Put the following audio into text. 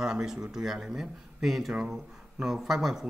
တာမိတ်ဆွေတို့တွေ့ရလိမ့်မယ်။ပြီးရင်ကျွန်တော်တို့5.4။